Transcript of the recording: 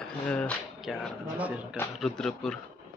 क्या नाम है इनका, रुद्रपुर।